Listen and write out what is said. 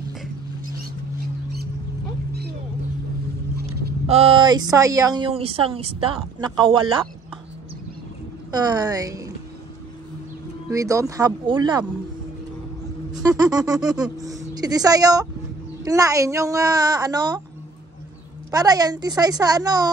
Ay, sayang yung isang isda. Nakawala. Ay. We don't have ulam. Si Tisayo, kinain yung ano, para yan Tisay sa ano.